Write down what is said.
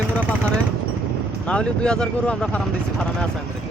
পাথারে না হলে 2000 গরু আমরা ফার্ম দিচ্ছি, ফার্মে আছে আমাদের।